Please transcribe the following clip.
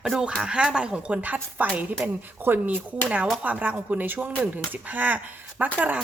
มาดูค่ะ 5 ใบของคนธาตุไฟที่เป็นคนมีคู่นะว่าความรักของคุณในช่วง 1-15 มกรา